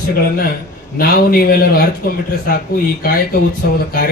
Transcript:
ನಾವು ನೀವೆಲ್ಲರೂ ಅರ್ಥಕೊಂಡ್ಬಿಟ್ರೆ ಸಾಕು, ಈ ಕಾಯಕ ಉತ್ಸವದ ಕಾರ್ಯ.